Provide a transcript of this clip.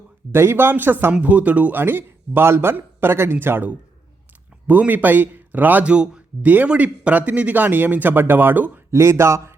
దైవాంశ సంభూతుడు అని బాల్బన్ ప్రకటించాడు. భూమిపై రాజు దేవుడి ప్రతినిధిగా నియమించబడ్డవాడు లేదా